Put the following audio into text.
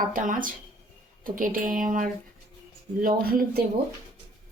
পাবদা মাছ তো কেটে আমার লবণ হলুদ দেবো।